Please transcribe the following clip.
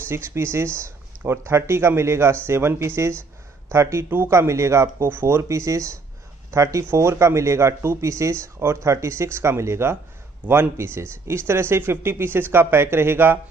6 pieces और 30 का मिलेगा 7 पीसेस, 32 का मिलेगा आपको 4 पीसेस, 34 का मिलेगा 2 पीसेस और 36 का मिलेगा 1 पीसेस। इस तरह से 50 पीसेस का पैक रहेगा।